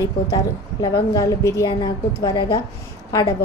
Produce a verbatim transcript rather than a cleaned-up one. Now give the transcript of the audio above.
మారిపోతారు. లవంగాలు, బిర్యానాకు త్వరగా పాడవవు.